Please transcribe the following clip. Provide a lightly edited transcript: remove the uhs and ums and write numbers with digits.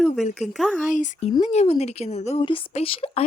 Welcome guys. ഇന്ന് ഞാൻ വന്നിരിക്കുന്നത് ഒരു സ്പെഷ്യൽ.